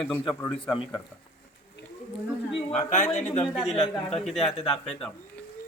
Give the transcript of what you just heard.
तुमच्या प्रोड्यूस आमी करता. म्हाकाय तेणी धमकी दिला, तुमकां कितें आहा तें दाखयता.